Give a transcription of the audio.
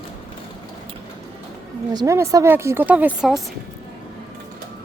Weźmiemy sobie jakiś gotowy sos.